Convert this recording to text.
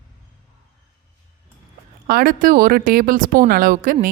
அடுத்து 1 table spoon அளவுக்கு நெய்.